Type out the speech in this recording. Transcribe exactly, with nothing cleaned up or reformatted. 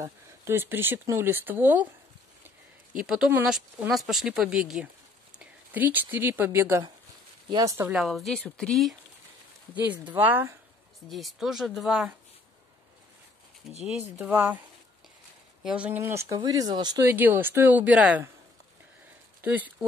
То есть прищипнули ствол, и потом у нас, у нас пошли побеги. Три-четыре побега я оставляла. Вот здесь вот три, здесь два, здесь тоже два, здесь два. Я уже немножко вырезала. Что я делаю? Что я убираю? То есть